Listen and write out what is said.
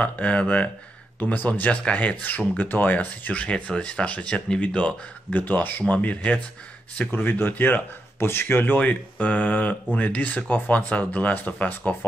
Edhe du me thonë gjithë ka hec shumë GTA-ja, si që është hec edhe që ta shë qetë një video GTA shumë ma mirë hec, si kur video tjera, po që kjo loj, unë e di se ka fansa The Last of Us, ka.